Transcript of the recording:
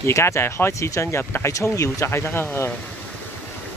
而家就係開始進入大涌瑤寨啦。